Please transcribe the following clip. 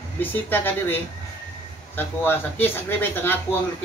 Bisita ka diri sa kuha sa Kiss Agrivet ang ako ang.